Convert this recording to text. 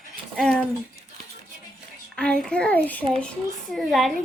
Arkadaşlar, şimdi sizlerle